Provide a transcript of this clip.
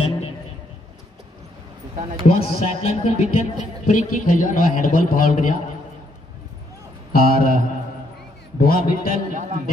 नोआ साइडलाइन खन mitten free kick हिजुआ नोआ हैंडबॉल फाउल रिया और नोआ मिटन।